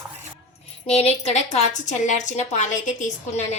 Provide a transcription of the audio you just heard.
నేను ఇక్కడ కాచి చల్లార్చిన పాలైతే తీసుకున్నాను.